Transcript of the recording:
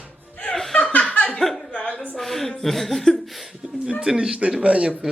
Çok güzeldi sonuncusu. Bütün işleri ben yapıyorum.